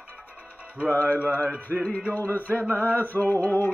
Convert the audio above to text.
Bright Light City gonna set my soul.